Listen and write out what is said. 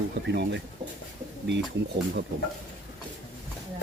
ครับพี่น้องเลย ดีขมๆครับผม